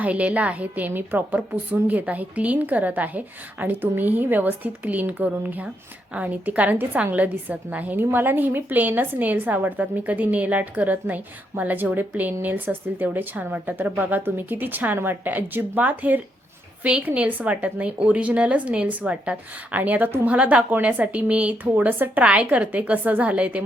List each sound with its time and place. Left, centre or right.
0.0 s a woman's voice: centre